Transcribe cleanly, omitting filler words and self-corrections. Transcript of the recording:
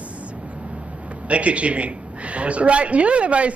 Thank you, Chimi. Right, Unilever is